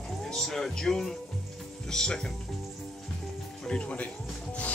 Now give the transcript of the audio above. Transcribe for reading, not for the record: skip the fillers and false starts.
It's June the 2nd, 2020.